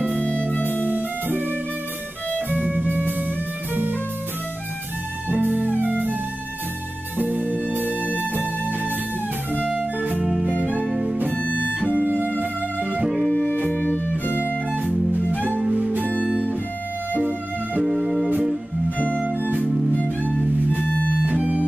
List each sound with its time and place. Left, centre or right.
0.1 s music: left
0.8 s music: right
2.5 s music: right
5.4 s music: right
7.2 s music: right
11.2 s music: left
11.8 s music: right
12.8 s music: right
13.5 s music: left
15.7 s music: right
17.8 s music: centre
18.9 s music: left
21.3 s music: right